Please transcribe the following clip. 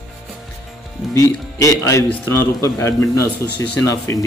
BAI ವಿಸ್ತರಣಾ ರೂಪ badminton association of India.